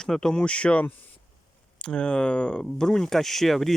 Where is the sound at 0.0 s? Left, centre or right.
Centre.